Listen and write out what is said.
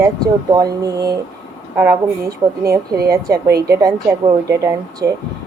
যাচ্ছে ও ডল নিয়ে, নানারকম জিনিসপত্র নিয়ে খেলে যাচ্ছে, একবার এইটা টানছে, একবার ওইটা টানছে।